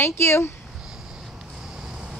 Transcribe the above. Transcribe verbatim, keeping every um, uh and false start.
Thank you.